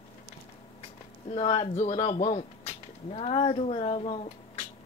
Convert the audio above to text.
No, I do what I want. No, I do what I want.